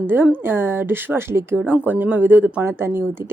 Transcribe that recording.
வந்து டிஷ்வாஷ் லிக்யூடும் கொஞ்சமாக வெது வெதுப்பான தண்ணி ஊற்றிட்டு.